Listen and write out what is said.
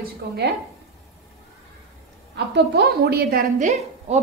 வச்சுக்கோங்க. அப்பப்போ மூடியை திறந்து.